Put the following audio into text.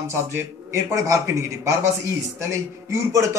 Subject, এরপরে ভার্বকে negative, verb আছে is, তাহলে ইউর পরে তো।